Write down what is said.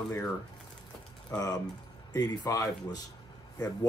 There, 85 was had